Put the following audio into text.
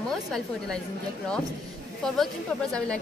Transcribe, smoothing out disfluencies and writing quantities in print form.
While fertilizing their crops. For working purpose, I would like